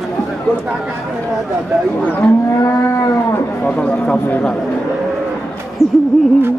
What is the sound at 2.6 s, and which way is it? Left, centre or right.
Moo, left.